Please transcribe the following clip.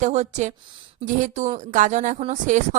হচ্ছে, যেহেতু গাজন এখনও শেষ।